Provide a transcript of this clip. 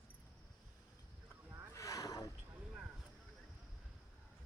Right.